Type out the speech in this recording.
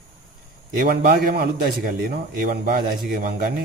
A1 bar කියලා මම අලුත් දෛශිකයක් ලියනවා. A1 bar දෛශිකය මම ගන්නෙ.